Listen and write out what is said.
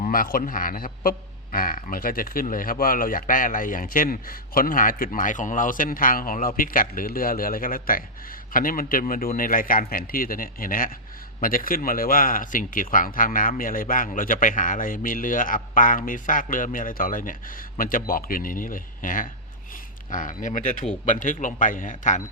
มาค้นหานะครับปุ๊บมันก็จะขึ้นเลยครับว่าเราอยากได้อะไรอย่างเช่น ค้นหาจุดหมายของเราเส้นทางของเราพิกัดหรือเรือหรืออะไรก็แล้วแต่ คราวนี้มันจะมาดูในรายการแผนที่ตัวนี้เห็นไหมฮะมันจะขึ้นมาเลยว่าสิ่งกีดขวางทางน้ำมีอะไรบ้าง เราจะไปหาอะไรมีเรืออับปาง มีซากเรือมีอะไรต่ออะไรเนี่ย มันจะบอกอยู่ในนี้เลยนะฮะ เนี่ยมันจะถูกบันทึกลงไปนะฮะฐาน